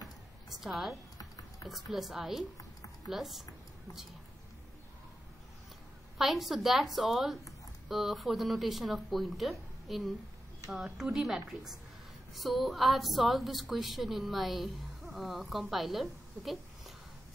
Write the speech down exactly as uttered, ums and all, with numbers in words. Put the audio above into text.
Star x plus I plus j. Fine. So that's all uh, for the notation of pointer in uh, two D matrix. So I have solved this question in my uh, compiler. Okay.